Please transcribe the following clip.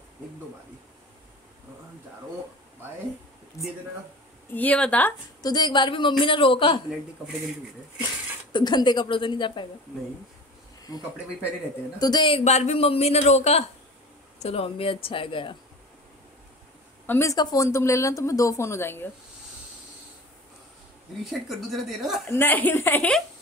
एक दो बारी। हाँ, जा रहा हूँ, बाय, दे देना। ये बता, तुझे एक बार भी मम्मी ने रोका? प्लेंटी कपड़े गंदे हो रहे। तो गंदे कपड़ों से नहीं जा पाएगा? नहीं, वो कपड़े वही पहने रहते हैं ना। तुझे एक बार भी मम्मी ने रोका? चलो मम्मी अच्छा है गया। मम्मी इसका फोन तुम ले लेना, तुम्हें दो फोन हो जाएंगे। रीसेट कर दूं जरा तेरा। नहीं नहीं।